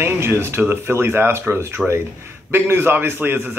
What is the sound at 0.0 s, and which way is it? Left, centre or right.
A man's voice, right.